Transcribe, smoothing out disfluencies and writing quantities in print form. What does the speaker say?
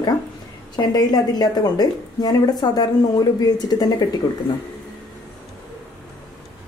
പക്ഷെ എന്റെ കയ്യിൽ അതില്ലാത്ത കൊണ്ട് ഞാനിവിടെ സാധാരണ നൂല് ഉപയോഗിച്ചിട്ട് തന്നെ കെട്ടിക്കൊടുക്കുന്നു.